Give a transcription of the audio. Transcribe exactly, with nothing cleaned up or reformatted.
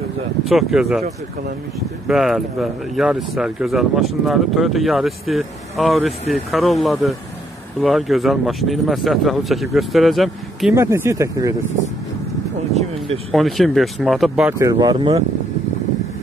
Gözəl. Çox gözəl. Çox ekonomikdir. Bəli, bəli. Yarislər gözəl maşınlardır. Toyota Yaris'dir, Auris'dir, Corolla'dır. Bunlar gözəl maşın. İndi mən sizə ətraflı çəkib göstərəcəm. Qiymət neçəyə təklif edirsiniz? on iki min beş yüz. on iki min beş yüz manata barter varmı?